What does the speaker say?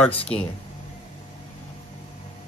Dark skin.